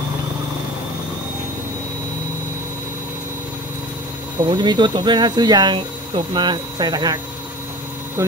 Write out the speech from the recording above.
ผมจะมีตัวตบด้วยนะซื้อยางตบมาใส่ต่างหาก ตัว